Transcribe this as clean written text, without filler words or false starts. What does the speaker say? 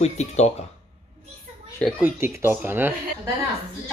Kuj TikToka. Še kuj TikToka, ne?